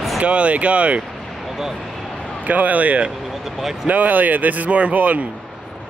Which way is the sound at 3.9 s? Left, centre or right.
Right.